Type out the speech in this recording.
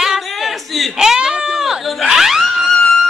Nasty. Ew. Don't do it. Don't do it.